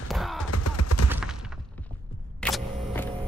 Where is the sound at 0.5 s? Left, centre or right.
Left.